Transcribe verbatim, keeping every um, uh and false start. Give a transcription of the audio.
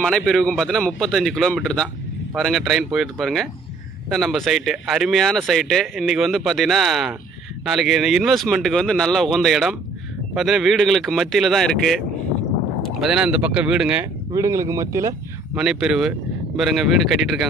மனைப்பிரிவுக்கும் பார்த்தீங்கன்னா முப்பத்தஞ்சு கிலோமீட்டர் தான். பாருங்கள், ட்ரெயின் போயிட்டு பாருங்கள். இதான் நம்ம சைட்டு, அருமையான சைட்டு. இன்றைக்கி வந்து பார்த்தீங்கன்னா நாளைக்கு இன்வெஸ்ட்மெண்ட்டுக்கு வந்து நல்லா உகந்த இடம். பார்த்தீங்கன்னா வீடுகளுக்கு மத்தியில் தான் இருக்குது. பார்த்தீங்கன்னா இந்த பக்கம் வீடுங்க, வீடுங்களுக்கு மத்தியில் மனைப்பிரிவு. பாருங்க, வீடு கட்டிகிட்டு இருக்காங்க.